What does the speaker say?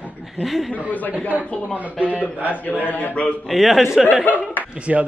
It was like you got to pull him on the bed. Look at the vascularity of bro's. Yes. You see how